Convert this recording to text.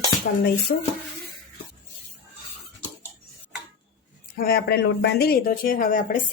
કરી લઈશું. હવે આપણે લોટ બાંધી લીધો છે. હવે આપણે